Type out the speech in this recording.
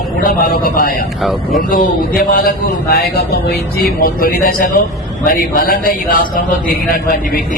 కూడా మరొక పాయ. రెండు ఉద్యమాలకు నాయకత్వం వహించి తొలి దశలో మరి బలంగా ఈ రాష్ట్రంలో తిరిగినటువంటి వ్యక్తి.